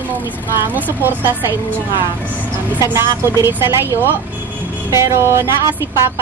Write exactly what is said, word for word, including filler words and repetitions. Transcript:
Mo uh, mo suporta sa imuha. Um, bisag naa ako diri sa layo, pero naa si Papa.